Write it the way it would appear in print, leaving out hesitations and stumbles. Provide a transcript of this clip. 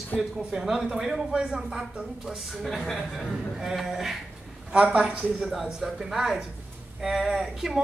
Escrito com o Fernando, então ele eu não vou isentar tanto assim, né? A partir de dados da PNAD, que